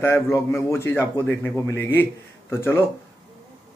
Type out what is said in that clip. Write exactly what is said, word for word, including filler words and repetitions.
है व्लॉग में, वो चीज आपको देखने को मिलेगी। तो चलो।